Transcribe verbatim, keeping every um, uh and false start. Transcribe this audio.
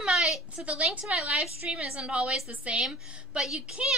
My so the link to my live stream isn't always the same, but you can.